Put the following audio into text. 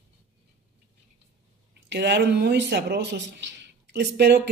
Quedaron muy sabrosos. Espero que